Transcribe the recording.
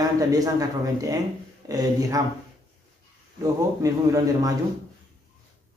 Yahanta 281 dirham. Ɗo fu min fu mi ɗon nder majum.